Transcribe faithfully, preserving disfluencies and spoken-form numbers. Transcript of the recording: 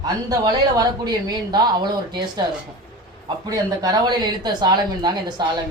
அந்த வலையில் வரக்கூடிய மீன் தான் அவ்வளோ ஒரு டேஸ்ட்டாக இருக்கும். அப்படி அந்த கரவலையில் இழுத்த சாலை மீன் தாங்க இந்த சாலை.